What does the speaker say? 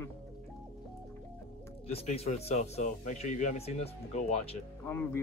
Just speaks for itself, so make sure if you haven't seen this, go watch it. I'm gonna be